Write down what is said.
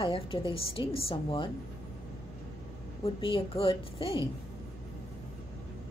After they sting someone would be a good thing.